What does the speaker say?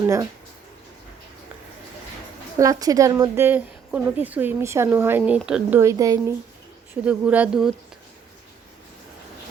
না। লাচ্ছিটার মধ্যে কোনো কিছুই মিশানো হয়নি, তো দই দেয়নি, শুধু গুঁড়া দুধ।